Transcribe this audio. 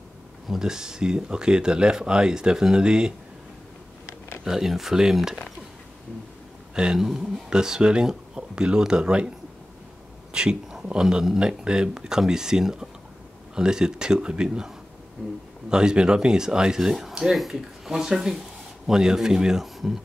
We'll just see. Okay, the left eye is definitely inflamed, and the swelling below the right cheek on the neck there can't be seen unless you tilt a bit. Now he's been rubbing his eyes, is it? Yeah, constantly. 1 year female.